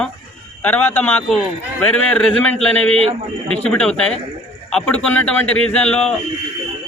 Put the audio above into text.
తర్వాత మాకు వేరు వేరు రెజిమెంట్లు అనేవి డిస్ట్రిబ్యూట్ అవుతాయి. అప్పుడుకున్నటువంటి రీజన్లో.